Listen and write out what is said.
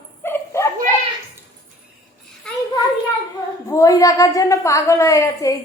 বই রাখার জন্য পাগল হয়ে গেছে। এই।